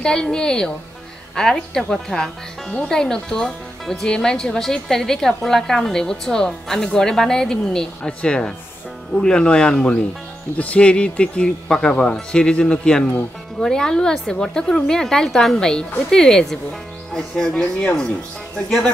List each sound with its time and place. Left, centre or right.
0.0 s speech: centre